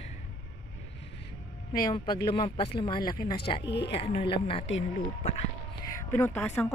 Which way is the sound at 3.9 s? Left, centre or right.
Left.